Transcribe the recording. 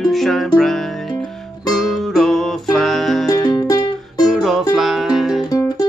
Shine bright. Rudolph fly, Rudolph fly.